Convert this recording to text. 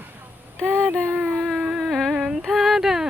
Tadan, tadan.